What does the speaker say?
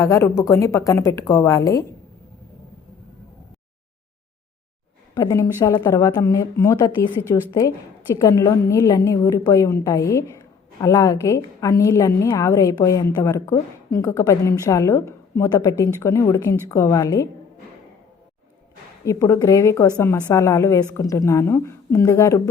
రుబ్బుకొని పక్కన పెట్టుకోవాలి. 10 నిమిషాల తర్వాత మూత తీసి చూస్తే చికెన్లో నీళ్ళన్నీ ఊరిపోయి ఉంటాయి. అలాగే ఆ నీళ్ళన్నీ ఆవిరైపోయేంత వరకు ఇంకొక 10 నిమిషాలు మూత పెట్టించుకొని ఉడికించుకోవాలి. ఇప్పుడు గ్రేవీ కోసం మసాలాలు వేసుకుంటున్నాను. ముందుగా రుబ్బి